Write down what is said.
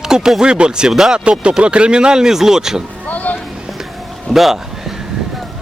Підкупу виборців, да? Тобто про кримінальний злочин. Да.